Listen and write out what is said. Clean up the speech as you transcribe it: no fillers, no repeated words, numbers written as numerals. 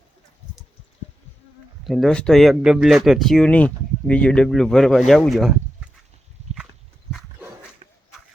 તો દોસ્તો, એક ડબલે તો થયું નહીં, બીજું ડબલું ભરવા જવું જોઈએ.